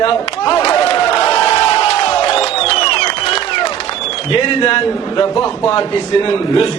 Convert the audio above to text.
Yeniden Refah Partisi'nin rüzgarı.